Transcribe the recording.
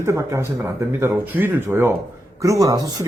절대 받게 하시면 안 됩니다라고 주의를 줘요. 그러고 나서 수리.